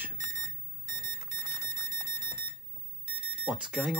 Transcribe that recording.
What's going